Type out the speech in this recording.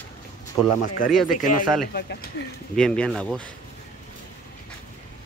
Por la mascarilla de que no sale bien, bien la voz.